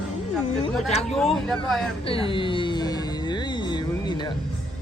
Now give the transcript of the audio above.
รู้จักอยู่ เอ้ยมึงนี่เนี่ย